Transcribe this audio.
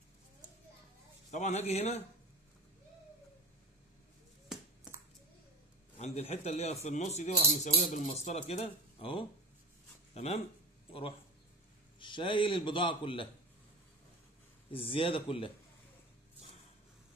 طبعا هاجي هنا عند الحتة اللي هي في النص دي وأروح مسويها بالمسطره كده اهو، تمام، وأروح شايل البضاعة كلها، الزيادة كلها.